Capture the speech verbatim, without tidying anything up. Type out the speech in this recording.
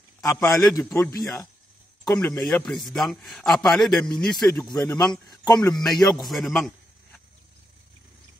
À parler de Paul Biya comme le meilleur président, à parler des ministres et du gouvernement comme le meilleur gouvernement.